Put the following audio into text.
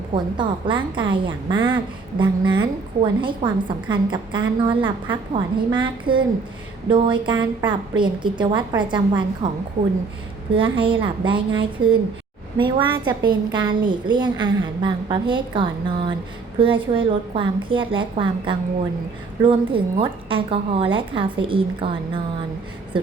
ผลต่อร่างกายอย่างมาก ดังนั้นควรให้ความสำคัญกับการนอนหลับพักผ่อนให้มากขึ้น โดยการปรับเปลี่ยนกิจวัตรประจำวันของคุณ เพื่อให้หลับได้ง่ายขึ้น ไม่ว่าจะเป็นการหลีกเลี่ยงอาหารบางประเภทก่อนนอน เพื่อช่วยลดความเครียดและความกังวล รวมถึงงดแอลกอฮอล์และคาเฟอีนก่อนนอน